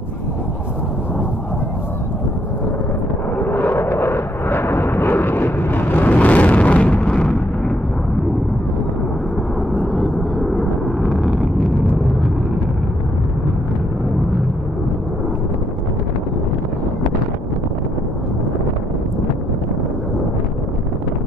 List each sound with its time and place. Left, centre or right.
3.3 s vehicle: left; by 7.7 s centre
9.8 s vehicle: centre